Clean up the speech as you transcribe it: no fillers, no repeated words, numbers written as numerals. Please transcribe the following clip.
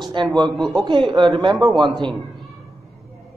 And workbook. Okay, remember one thing.